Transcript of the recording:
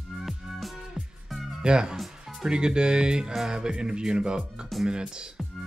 Yeah, pretty good day. I have an interview in about a couple minutes.